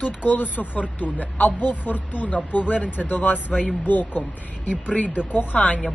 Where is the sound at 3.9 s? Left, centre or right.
Left.